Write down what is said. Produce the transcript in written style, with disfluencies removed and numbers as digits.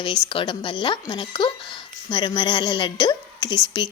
వేసుకోవడం వల్ల మనకు మరమరాల లడ్డు క్రిస్పీ.